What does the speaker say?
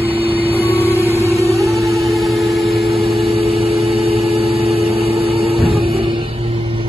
(no speech)